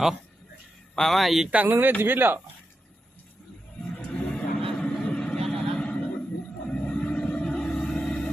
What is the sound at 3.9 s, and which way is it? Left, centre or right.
Vehicle, left.